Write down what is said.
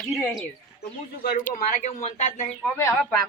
રહે. તો હું શું કરું? કો મારા કેવું માનતા જ નહીં. અમે હવે.